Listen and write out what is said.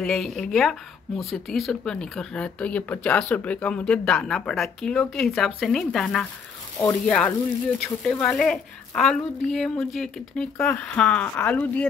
ले गया, मुंह से 30 रुपये निकल रहा है। तो ये 50 रुपये का मुझे दाना पड़ा, किलो के हिसाब से नहीं दाना। और ये आलू लिए छोटे वाले, आलू दिए मुझे कितने का, हाँ आलू दिए।